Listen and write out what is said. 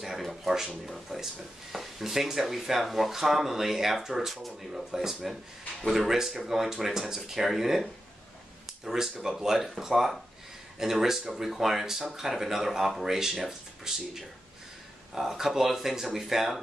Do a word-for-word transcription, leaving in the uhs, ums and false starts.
To having a partial knee replacement. And things that we found more commonly after a total knee replacement were the risk of going to an intensive care unit, the risk of a blood clot, and the risk of requiring some kind of another operation after the procedure. Uh, a couple other things that we found.